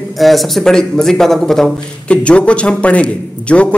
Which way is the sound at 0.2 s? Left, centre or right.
Centre.